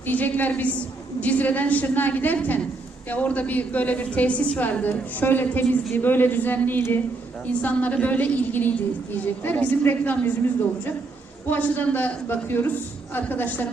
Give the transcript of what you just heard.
Diyecekler biz Cizre'den Şırnak'a giderken ya orada bir böyle bir tesis vardı. Şöyle temizdi, böyle düzenliydi. İnsanları böyle ilgiliydi diyecekler. Bizim reklam yüzümüz de olacak. Bu açıdan da bakıyoruz. Arkadaşlarım.